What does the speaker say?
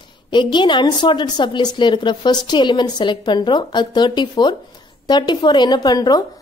Again unsorted சப்லிஸ்ட்ல இருக்கிற first element select பண்றோம். அது 34. 34 என்ன பண்றோம்?